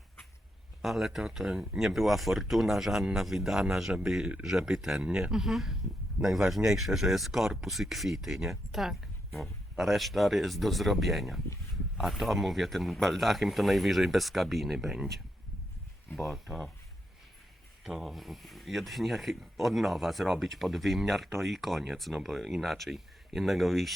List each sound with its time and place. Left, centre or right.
0.8 s speech: centre
17.8 s speech: centre